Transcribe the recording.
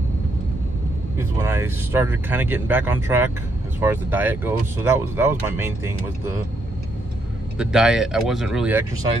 Is when I started kind of getting back on track as far as the diet goes. So that was my main thing, was the diet. I wasn't really exercising.